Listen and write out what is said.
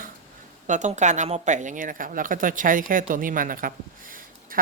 เราต้องการเอามาแปะอย่างเงี้ยนะครับเราก็จะใช้แค่ตัวนี้มันนะครับ